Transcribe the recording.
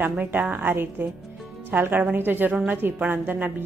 ટામેટાં આ રીતે છાલ કાઢવાની તો જરૂર નથી, પણ અંદરના બી.